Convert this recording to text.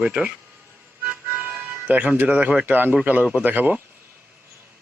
এটার। তো এখন যেটা দেখাবো একটা আঙ্গুর কালার উপর দেখাবো।